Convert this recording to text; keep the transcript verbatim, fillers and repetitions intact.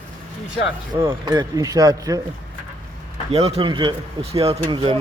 İnşaatçı. Oh, evet, inşaatçı. Yalıtımcı, ısı yalıtım üzerine.